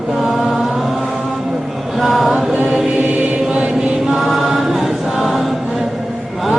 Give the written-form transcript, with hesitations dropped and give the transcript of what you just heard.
रागरेव हि मानसान्त.